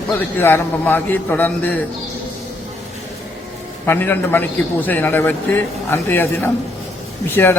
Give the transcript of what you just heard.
30க்கு ஆரம்பமாகி தொடர்ந்து 12 மணிக்கு பூசை நடைபெற்று அன்றைய தினம் விசேட.